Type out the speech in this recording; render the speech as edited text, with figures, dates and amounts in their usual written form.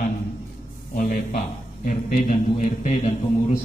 Oleh Pak RT dan Bu RT dan pengurus.